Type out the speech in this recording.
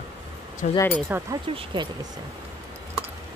저 자리에서 탈출시켜야 되겠어요.